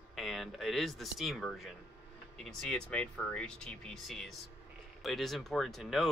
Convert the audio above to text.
And it is the Steam version. You can see it's made for HTPCs. It is important to note